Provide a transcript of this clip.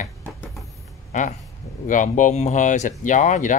Đó, gồm bơm hơi, xịt gió gì đó.